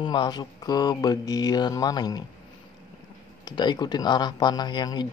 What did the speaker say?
Masuk ke bagian mana ini? Kita ikutin arah panah yang hijau.